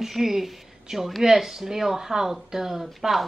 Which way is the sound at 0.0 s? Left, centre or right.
Centre.